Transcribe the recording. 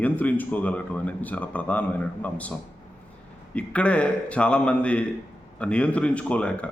నియంత్రించుకోగలగటం అనేది చాలా ప్రధానమైనటువంటి అంశం. ఇక్కడే చాలామంది నియంత్రించుకోలేక.